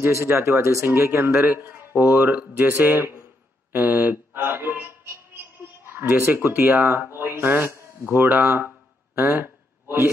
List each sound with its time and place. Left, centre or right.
0.1 s speech: right
2.1 s mantra: right
3.7 s speech: right
9.1 s a sound: right